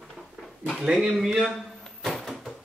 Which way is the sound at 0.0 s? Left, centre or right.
Centre.